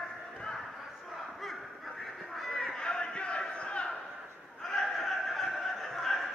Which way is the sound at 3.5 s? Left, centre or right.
Left.